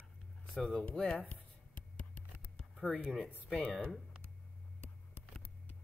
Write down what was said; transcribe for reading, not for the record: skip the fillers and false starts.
So the lift per unit span